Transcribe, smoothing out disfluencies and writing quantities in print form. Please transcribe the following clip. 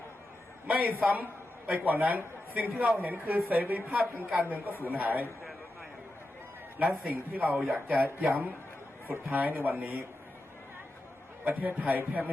ไม่ซ้ำไปกว่านั้น สิ่งที่เราเห็นคือเสรีภาพทางการเมืองก็สูญหาย และสิ่งที่เราอยากจะย้ำสุดท้ายในวันนี้ ประเทศไทยแทบไม่